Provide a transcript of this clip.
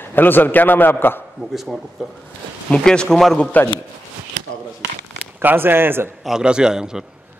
Hello sir, क्या नाम है आपका? मुकेश कुमार गुप्ता। मुकेश कुमार गुप्ता जी, आगरा से। कहाँ से आए हैं सर? आगरा से आया हूँ सर।